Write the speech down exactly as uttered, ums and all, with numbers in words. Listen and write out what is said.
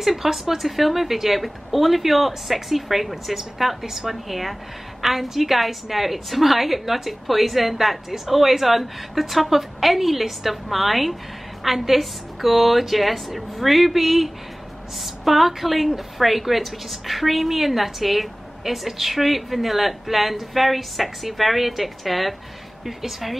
It's impossible to film a video with all of your sexy fragrances without this one here, and you guys know it's my Hypnotic Poison that is always on the top of any list of mine. And this gorgeous ruby sparkling fragrance, which is creamy and nutty, is a true vanilla blend, very sexy, very addictive. It's very